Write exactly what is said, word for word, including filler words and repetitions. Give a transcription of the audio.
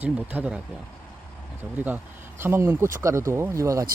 못하더라고요. 그래서 우리가 사 먹는 고춧가루도 이와 같이.